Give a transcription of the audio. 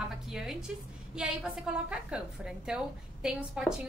Aqui antes, e aí você coloca a cânfora. Então, tem uns potinhos.